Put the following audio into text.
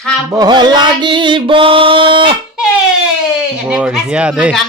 খাব লাগিব। বঢ়িয়া দেই।